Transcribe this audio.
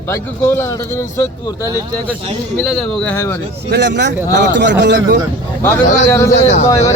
ভাগ্য গোল আর দেবেন সৈয়দপুর, তাহলে টাকা মিলে যাবো হ্যাঁ বারে। বললাম না আবার তোমার ভালো লাগবো। বাপের বাড়ি আর।